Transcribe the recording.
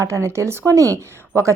అని తెలుసుకొని ఒక